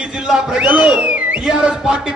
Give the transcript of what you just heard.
జిల్లా ప్రజలు TRS party.